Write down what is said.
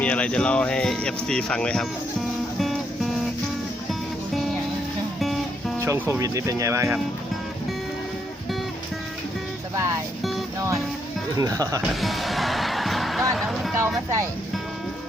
มีอะไรจะเล่าให้ FC ฟังไหมครับ ช่วงโควิดนี้เป็นไงบ้างครับ สบาย นอน นอนเอาเงินเก่ามาใส่